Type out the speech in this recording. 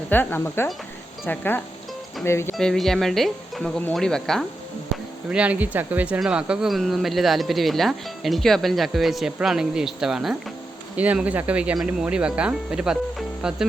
നമുക്ക് ചക്ക വേവിക്കാൻ വേണ്ടി നമുക്ക് മൂടി വെക്കാം. ഇവിടെയാണെങ്കിൽ ചക്ക വേവിച്ചതുകൊണ്ട് മക്കൾക്കൊന്നും വലിയ താല്പര്യമില്ല. എനിക്കും അപ്പനും ചക്ക വേവിച്ച് എപ്പോഴാണെങ്കിലും ഇഷ്ടമാണ്. ഇനി നമുക്ക് ചക്ക വേവിക്കാൻ വേണ്ടി മൂടി വെക്കാം. ഒരു 10.